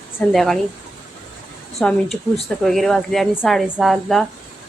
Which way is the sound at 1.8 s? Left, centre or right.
Centre.